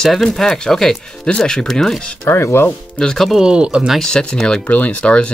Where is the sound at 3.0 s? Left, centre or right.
Centre.